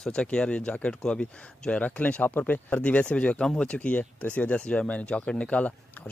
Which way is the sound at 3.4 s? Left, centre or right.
Centre.